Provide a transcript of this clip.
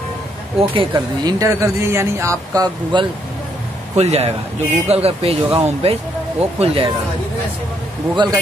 Okay कर दीजिए, inter कर दीजिए, यानी आपका गूगल खुल जाएगा। जो गूगल का पेज होगा, होम पेज, वो खुल जाएगा। गूगल का।